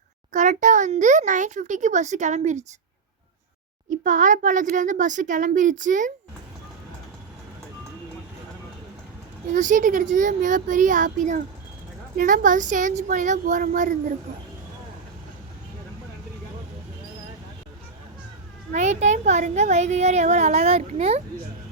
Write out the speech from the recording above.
கரெக்டாக வந்து 9:50க்கு பஸ்ஸு கிளம்பிருச்சு. இப்போ ஆரப்பாளையத்துலேருந்து பஸ்ஸு கிளம்பிருச்சு. எங்கள் சீட்டு கிடச்சது மிகப்பெரிய ஹாப்பி தான். இல்லைன்னா பஸ் சேஞ்ச் பண்ணி தான் போகிற மாதிரி இருந்திருக்கும். நைட் டைம் பாருங்கள், வைகையாறு எவ்வளோ அழகாக இருக்குன்னு.